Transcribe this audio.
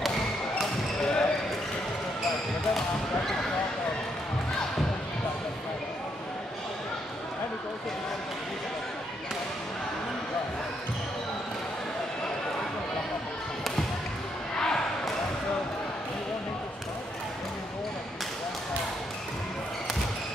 And it also becomes a rule that you can't. So you want him to stop when you know that he's one shot.